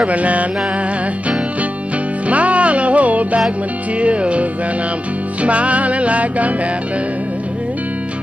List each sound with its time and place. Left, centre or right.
0.0 s music: right
2.2 s music: right